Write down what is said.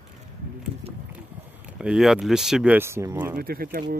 Я для себя снимаю. Нет, ну ты хотя бы.